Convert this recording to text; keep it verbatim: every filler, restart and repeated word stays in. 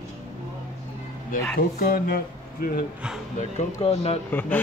The coconut, the coconut.